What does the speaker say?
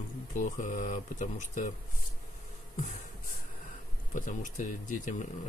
Плохо, потому что детям.